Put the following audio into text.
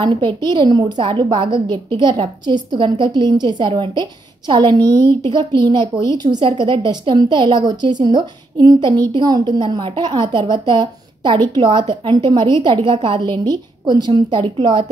దాన్ని పెట్టి 2-3 సార్లు బాగా గట్టిగా రబ్ చేస్తూ కనుక క్లీన్ చేశారు అంటే చాలా నీట్గా క్లీన్ అయిపోయి, చూసారు కదా డస్ట్ అంతా ఎలాగ వచ్చేసిందో, ఇంత నీట్గా ఉంటుందన్నమాట. ఆ తర్వాత తడి క్లాత్, అంటే మరీ తడిగా కాదులేండి, కొంచెం తడి క్లాత్.